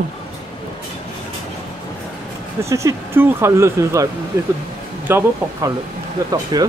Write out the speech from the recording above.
There's actually two cutlets inside. It's a double pork cutlet. That's up here.